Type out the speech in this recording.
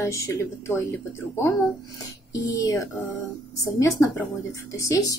Либо той, либо другому, и совместно проводят фотосессию.